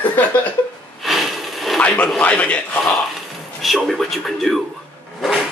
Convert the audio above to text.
I'm alive again, haha. Show me what you can do.